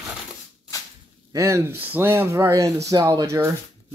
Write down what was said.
And slams right into Salvager.